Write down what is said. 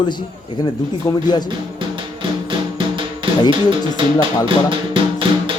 বলেছি এখানে দুটি কমিটি আছে। তাই এটি হচ্ছে সিমলা পালপাড়া।